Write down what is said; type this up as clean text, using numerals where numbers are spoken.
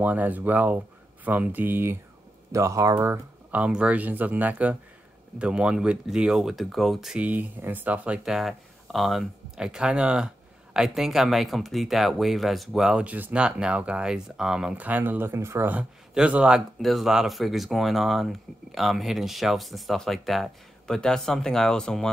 One as well from the horror versions of Neca, the one with Leo with the goatee and stuff like that. I think I might complete that wave as well, just not now, guys. I'm kind of looking for there's a lot of figures going on, hidden shelves and stuff like that. But that's something I also want.